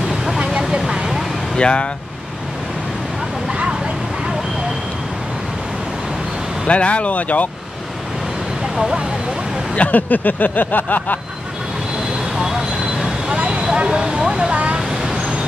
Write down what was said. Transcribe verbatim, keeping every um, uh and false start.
Nó ăn nhanh trên mạng á. Dạ. Có còn đá không, lấy cái đá uống rồi. Lấy đá luôn rồi chuột. Cho cũ ăn thêm muối. Lấy ăn luôn muối nữa ba.